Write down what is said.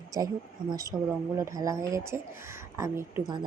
যাই হোক, আমার সব রঙগুলো ঢালা হয়ে গেছে। আমি একটু গাঁদা।